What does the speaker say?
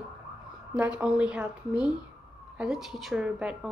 Not only helped me as a teacher, but